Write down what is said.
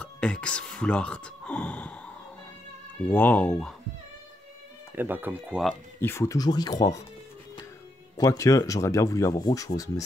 Ex Full Art. Wow. Et bah comme quoi, il faut toujours y croire. Quoique, j'aurais bien voulu avoir autre chose, mais